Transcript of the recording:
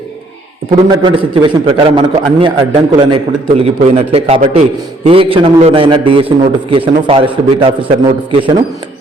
ఇప్పుడున్నటువంటి సిచ్యువేషన్ ప్రకారం మనకు అన్ని అడ్డంకులు అనేటువంటి తొలగిపోయినట్లే. కాబట్టి ఏ క్షణంలోనైనా DSC notification, forest beat officer notification.